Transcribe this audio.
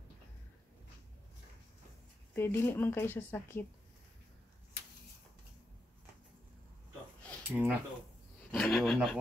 Pero dili man kay siya sakit. Na. Yun na ko.